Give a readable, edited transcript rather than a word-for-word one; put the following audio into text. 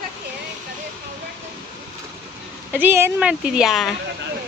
ಅಜ್ಜಿ, ಏನು ಮಾಡ್ತಿದ್ಯಾ?